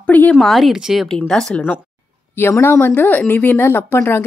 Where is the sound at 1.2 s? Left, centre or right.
Centre.